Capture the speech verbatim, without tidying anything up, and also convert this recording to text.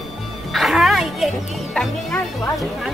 Ajá, y, y, y también algo, algo.